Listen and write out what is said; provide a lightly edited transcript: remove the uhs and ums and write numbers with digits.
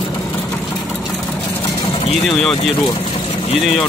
一定要记住，一定要。